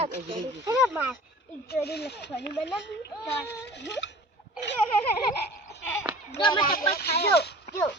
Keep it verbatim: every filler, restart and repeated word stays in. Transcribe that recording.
અરે માર એક જોડી લખવાની બનાવી. જો, જો.